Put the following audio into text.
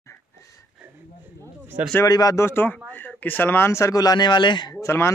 सबसे बड़ी बात दोस्तों कि सलमान सर को लाने वाले सलमान।